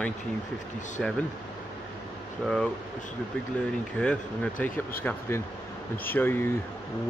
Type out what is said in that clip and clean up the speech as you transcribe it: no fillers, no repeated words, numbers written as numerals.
1957. So this is a big learning curve. I'm going to take up the scaffolding and show you